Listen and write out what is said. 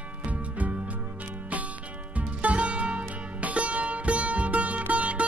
(no speech)